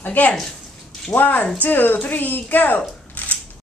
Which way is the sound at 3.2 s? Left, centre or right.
Left.